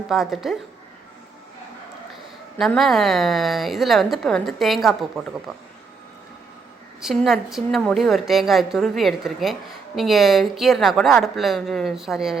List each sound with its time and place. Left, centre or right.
0.1 s a woman's voice: centre
2.6 s a woman's voice: centre
7.0 s a woman's voice: centre